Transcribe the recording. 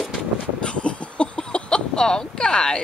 Oh, guys.